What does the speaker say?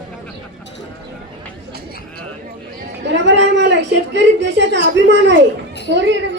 बरोबर आहे मालक, शेतकरी देशाचा अभिमान आहे. हो रे.